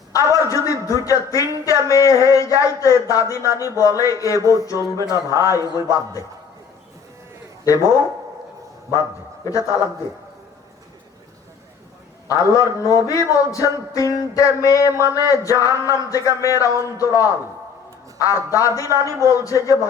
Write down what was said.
আবার যদি দুইটা তিনটা মেয়ে হয়ে যায় তো দাদি নানি বলে এ বউ চলবে না ভাই, এ বউ বাদ দে, এ বউ বাদ দে, এটা তালাক দে। আল্লাহর নবী বলছেন তিনটে মেয়ে মানে জাহান্নাম থেকে মেয়েরা অন্তরাল। আর দাদি নানি বলছে যে।